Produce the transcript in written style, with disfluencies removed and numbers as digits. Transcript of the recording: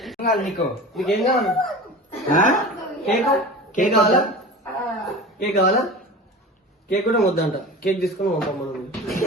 కావాలి నీకు? నీకేం కావాలి? ఆ? కేక్, కేక్ కావాలా? కేక్ కావాలా? కేక్ కూడా వద్దంట. కేక్ తీసుకుని పంపం మనం.